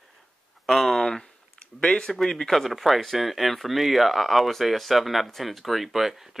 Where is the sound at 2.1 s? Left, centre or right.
Centre.